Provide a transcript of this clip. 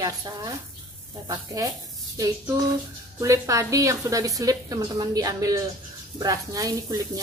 Biasa saya pakai, yaitu kulit padi yang sudah diselip teman-teman, diambil berasnya, ini kulitnya.